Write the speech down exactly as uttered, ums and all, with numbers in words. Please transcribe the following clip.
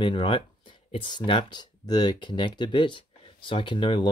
In, right? It snapped the connector bit, so I can no longer.